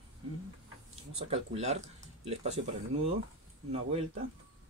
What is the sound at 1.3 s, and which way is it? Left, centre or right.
Speech, centre.